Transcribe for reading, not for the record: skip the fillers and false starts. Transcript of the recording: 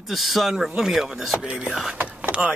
The sunroof. Let me open this baby up. Oh,